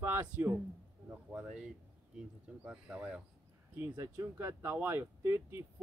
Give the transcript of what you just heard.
Bonifacio. Noqa watay 34. 34, 34.